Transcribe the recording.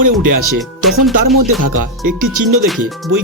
উঠে আসে। তখন তার মধ্যে থাকা একটি চিহ্ন দেখে।